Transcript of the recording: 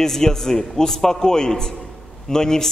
Язык, успокоить, но не.